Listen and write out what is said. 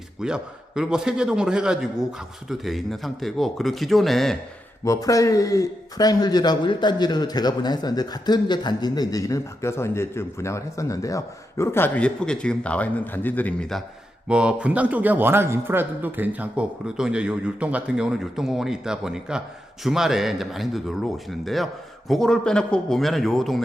있고요. 그리고 뭐 세개동으로 해가지고 가구수도 돼 있는 상태고, 그리고 기존에 뭐 프라임 힐즈라고 1단지를 제가 분양했었는데 같은 이제 단지인데 이제 이름이 바뀌어서 이제 좀 분양을 했었는데요. 이렇게 아주 예쁘게 지금 나와 있는 단지들입니다. 뭐 분당 쪽이야 워낙 인프라들도 괜찮고, 그리고 또 이제 요 율동 같은 경우는 율동공원이 있다 보니까 주말에 이제 많이들 놀러 오시는데요. 그거를 빼놓고 보면은 요 동네.